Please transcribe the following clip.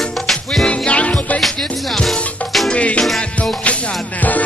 We ain't got no bass guitar. We ain't got no guitar now.